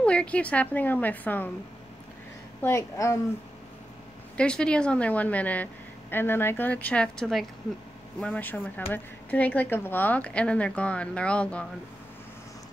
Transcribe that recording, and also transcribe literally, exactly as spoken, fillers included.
Weird keeps happening on my phone. Like, um, there's videos on there one minute, and then I go to check to, like, why am I showing my tablet? To make, like, a vlog, and then they're gone. They're all gone.